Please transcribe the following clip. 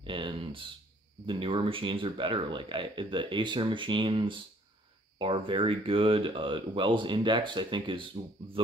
And the newer machines are better. Like the Acer machines are very good. Wells Index, I think, is the